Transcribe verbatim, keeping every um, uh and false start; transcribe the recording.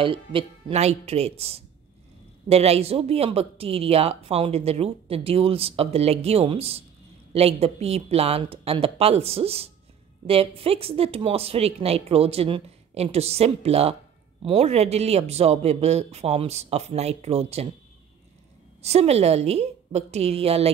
With nitrates. The rhizobium bacteria found in the root nodules of the legumes, like the pea plant and the pulses, they fix the atmospheric nitrogen into simpler, more readily absorbable forms of nitrogen. Similarly, bacteria like